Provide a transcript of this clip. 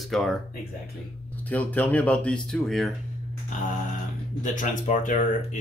Car. Exactly. Tell me about these two here. The Transporter.